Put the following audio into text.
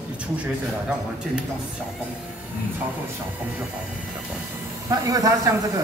以初学者来讲，我会建议用小工，操作小工就好了。那因为它像这个。